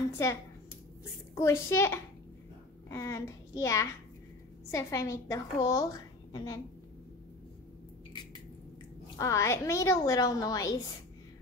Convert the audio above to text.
To squish it, and yeah, so if I make the hole and then it made a little noise.